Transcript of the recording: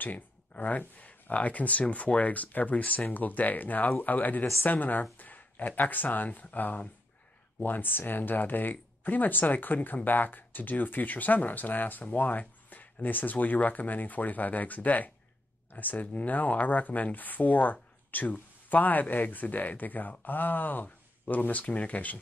All right? I consume 4 eggs every single day. Now, I did a seminar at Exxon once, and they pretty much said I couldn't come back to do future seminars. And I asked them why. And they says, well, you're recommending 45 eggs a day. I said, no, I recommend 4 to 5 eggs a day. They go, oh, little miscommunication.